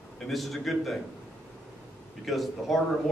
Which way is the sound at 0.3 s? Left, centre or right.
Centre.